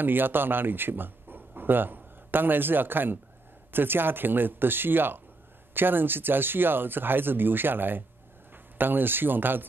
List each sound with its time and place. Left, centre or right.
0.0 s speech: right